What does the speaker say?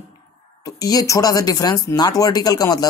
तो ये छोटा सा difference, not vertical का मतलब।